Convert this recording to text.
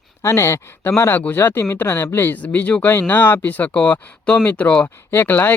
અને તમારા ગુજરાતી મિત્રને પ્લીઝ બીજું કંઈ ન આપી શકો તો મિત્રો, એક લાઇક.